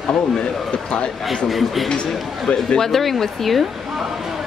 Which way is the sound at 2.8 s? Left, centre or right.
Centre.